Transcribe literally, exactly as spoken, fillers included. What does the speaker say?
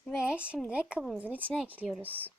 Ve şimdi kabımızın içine ekliyoruz.